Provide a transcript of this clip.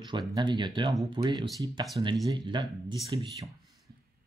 Choix de navigateur, vous pouvez aussi personnaliser la distribution.